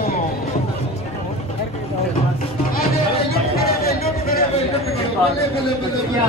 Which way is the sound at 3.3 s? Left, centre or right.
Left.